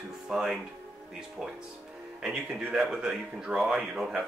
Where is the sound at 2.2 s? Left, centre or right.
Centre.